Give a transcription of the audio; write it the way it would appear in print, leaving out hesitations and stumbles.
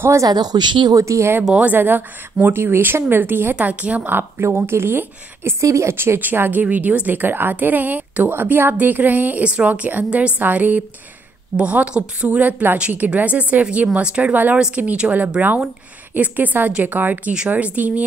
बहुत ज़्यादा खुशी होती है, बहुत ज़्यादा मोटिवेशन मिलती है, ताकि हम आप लोगों के लिए इससे भी अच्छी अच्छी आगे वीडियोस लेकर आते रहें। तो अभी आप देख रहे हैं इस रॉ के अंदर सारे बहुत खूबसूरत प्लाची के ड्रेसेस, सिर्फ ये मस्टर्ड वाला और इसके नीचे वाला ब्राउन, इसके साथ जैकार्ड की शर्ट्स दी हुई।